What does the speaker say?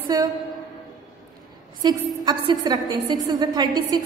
6, अब 6 रखते हैं, 6 6 36।